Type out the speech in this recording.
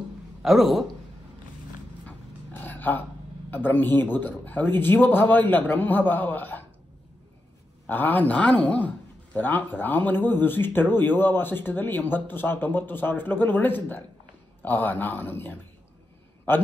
ಅವರು ಬ್ರಹ್ಮೀಭೂತರು. ಅವರಿಗೆ ಜೀವಭಾವ ಇಲ್ಲ, ಬ್ರಹ್ಮಭಾವ. ನಾನು ರಾಮನಿಗೂ ವಸಿಷ್ಠರು ಯೋಗ ವಾಸಿಷ್ಠದಲ್ಲಿ 80,000 90,000 ಶ್ಲೋಕದಲ್ಲಿ ವರ್ಣಿಸಿದ್ದಾರೆ. ಆ ನಾನು.